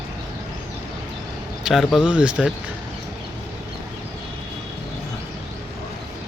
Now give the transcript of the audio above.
चार पाचच दिसत आहेत.